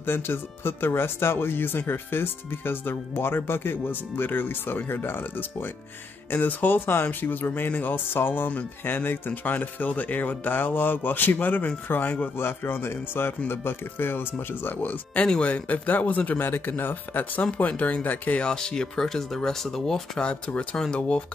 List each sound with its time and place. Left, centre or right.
0.0 s speech: left
15.2 s speech: centre
18.4 s speech: centre